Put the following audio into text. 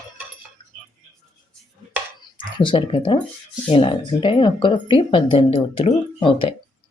చూసారు కదా, ఇలా అంటే ఒక్కొక్కటి 18 ఒత్తులు అవుతాయి.